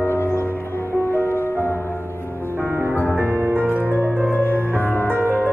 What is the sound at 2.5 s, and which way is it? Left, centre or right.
Music, right.